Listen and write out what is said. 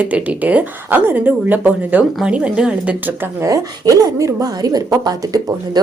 திட்டிட்டு அங்க இருந்து உள்ள போனதும் மணி வந்து அழுதுட்டு இருக்காங்க. எல்லாருமே ரொம்ப அறிவறுப்பா பார்த்துட்டு போனதும்.